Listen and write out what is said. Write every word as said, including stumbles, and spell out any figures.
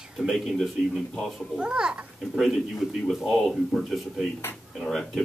To making this evening possible, and pray that you would be with all who participate in our activities.